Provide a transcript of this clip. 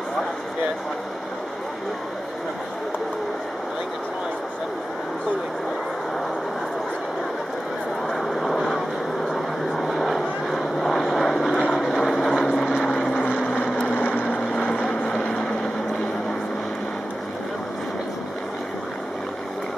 Yeah. I think they're trying. Pulling.